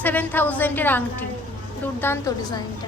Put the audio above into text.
7000-এর আংটি, দুর্দান্ত ডিজাইনটা।